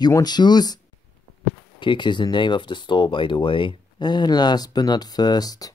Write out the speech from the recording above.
You want shoes? Kicks is the name of the store, by the way. And last but not first,